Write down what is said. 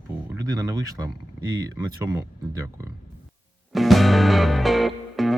Людина не вийшла, і на цьому дякую.